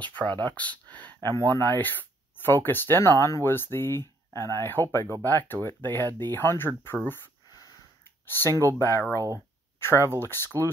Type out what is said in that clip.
Products, and one I focused in on was the, and I hope I go back to it, they had the 100 proof single barrel travel exclusive.